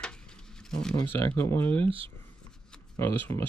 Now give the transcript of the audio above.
I don't know exactly what one it is. Oh, this one must